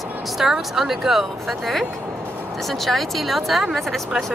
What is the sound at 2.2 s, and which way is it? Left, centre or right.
Music, right.